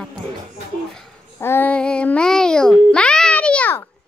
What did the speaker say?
Mario! Mario!